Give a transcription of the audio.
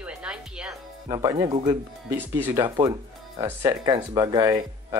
At 9 p.m. Nampaknya Google Bixby sudah pun setkan sebagai